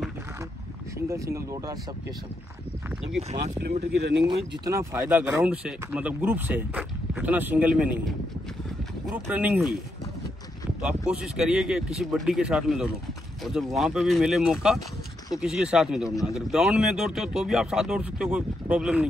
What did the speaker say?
देखो single single दौड़ रहा है सबके सब, जबकि 5 किलोमीटर की रनिंग में जितना फ़ायदा ग्राउंड से मतलब ग्रुप से है उतना सिंगल में नहीं है। ग्रुप रनिंग है ये, तो आप कोशिश करिए कि किसी बड्डी के साथ में दौड़ो, और जब वहाँ पे भी मिले मौका तो किसी के साथ में दौड़ना। अगर ग्राउंड में दौड़ते हो तो भी आप साथ दौड़ सकते हो, कोई प्रॉब्लम नहीं।